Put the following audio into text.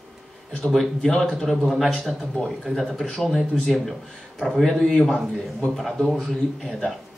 И чтобы дело, которое было начато Тобой, когда Ты пришел на эту землю, проповедуя Евангелие, мы продолжили это.